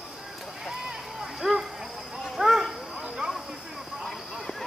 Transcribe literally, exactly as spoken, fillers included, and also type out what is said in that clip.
Two. Two.